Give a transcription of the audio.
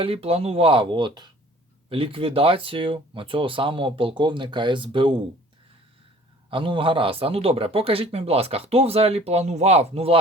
Планував от ліквідацію оцього самого полковника СБУ? А ну гаразд, а ну добре, покажіть мені, будь ласка, хто взагалі планував, ну, власне,